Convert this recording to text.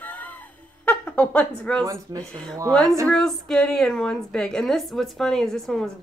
One's missing a lot. One's real skinny and one's big. And this, what's funny is this one was